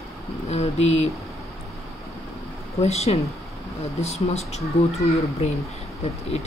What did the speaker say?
The question, this must go through your brain that it